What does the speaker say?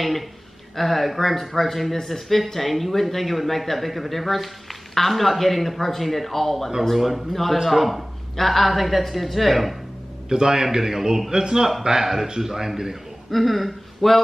Grams of protein. This is 15. You wouldn't think it would make that big of a difference. I'm not getting the protein at all in this one. Not at all. I think that's good too. Yeah. Because I am getting a little, it's not bad, it's just I am getting a little. Mm-hmm. Well,